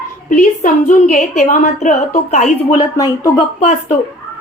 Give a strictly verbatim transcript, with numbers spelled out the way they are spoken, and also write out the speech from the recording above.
Please समजून घे. तेव्हा मात्र तो काहीच बोलत नाही, तो गप्प असतो.